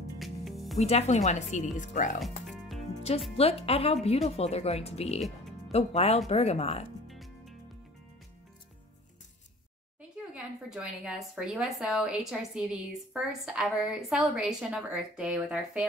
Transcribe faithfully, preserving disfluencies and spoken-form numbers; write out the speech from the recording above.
We definitely want to see these grow. Just look at how beautiful they're going to be. The wild bergamot. Thank you again for joining us for U S O H R C V's first ever celebration of Earth Day with our family.